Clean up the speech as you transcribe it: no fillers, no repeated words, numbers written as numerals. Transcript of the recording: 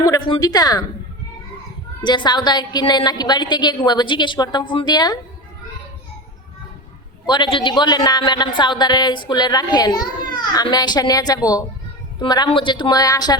আম্মুরে phone দিতাম যে সাউদা কি নাকি বাড়িতে গিয়ে ঘুমাবো, জিজ্ঞেস করতাম ফোন দিয়া। পরে যদি বলে না ম্যাডাম সাউদারে স্কুলে রাখেন, আমি আয়সা নিয়ে যাব, তোমার আম্মু যে তোমার আসার।